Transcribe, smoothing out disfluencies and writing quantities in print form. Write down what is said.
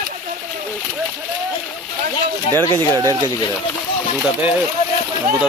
1.5 KG করে, 1.5 KG করে দুটাতে। দুটা।